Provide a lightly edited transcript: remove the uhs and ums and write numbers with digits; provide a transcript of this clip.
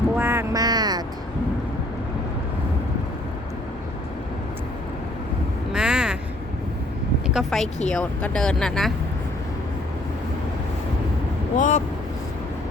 กว้างมาก มา นี่ก็ไฟเขียวก็เดินนะนะ Walk.